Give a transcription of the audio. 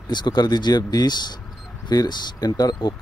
इसको कर दीजिए 20, फिर एंटर।